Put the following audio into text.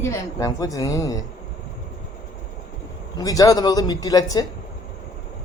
ব্যায়াম করছে। তুমি কি জানো তোমার কত মিট্টি লাগছে?